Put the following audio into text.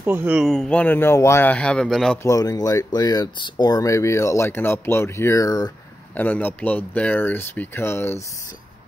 People who want to know why I haven't been uploading lately, or maybe like an upload here and an upload there, is because